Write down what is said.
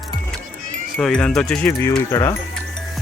So ఇదంతా వచ్చేసి view ఇక్కడ.